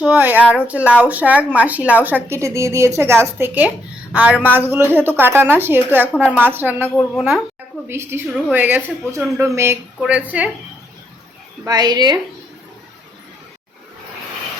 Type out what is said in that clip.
আর হচ্ছে লাউ শাক, মাসি লাউ শাক কেটে দিয়ে দিয়েছে গাছ থেকে। আর মাছগুলো যেহেতু কাটা না, সেহেতু এখন আর মাছ রান্না করব না। দেখো বৃষ্টি শুরু হয়ে গেছে, প্রচন্ড মেঘ করেছে বাইরে।